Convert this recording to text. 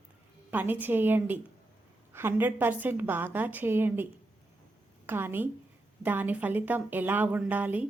పని చేయండి, 100% బాగా చేయండి. కానీ దాని ఫలితం ఎలా ఉండాలి?